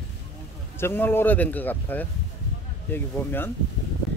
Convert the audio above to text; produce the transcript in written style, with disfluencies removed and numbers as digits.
정말 오래된 것 같아요. 여기 보면.